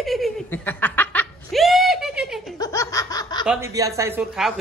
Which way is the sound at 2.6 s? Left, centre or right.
Centre.